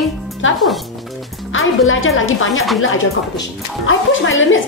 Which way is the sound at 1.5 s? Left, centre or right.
Left.